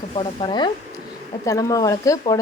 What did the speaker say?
போட போகிறேன். தெனமா விளக்கு போட.